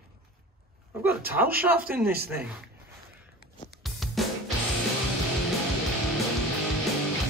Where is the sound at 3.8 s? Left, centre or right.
Centre.